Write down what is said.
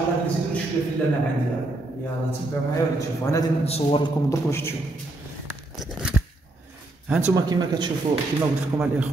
الله نزيدو شوية في اللمعان ديالو. يلا تبعوا معايا وغادي تشوفوا، أنا غادي نصور لكم درك باش تشوفوا. ها أنتم كما كتشوفوا، كما قلت لكم الاخوان.